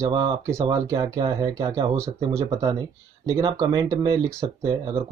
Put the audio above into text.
जवाब, आपके सवाल क्या क्या है, क्या क्या हो सकते हैं मुझे पता नहीं, लेकिन आप कमेंट में लिख सकते हैं अगर।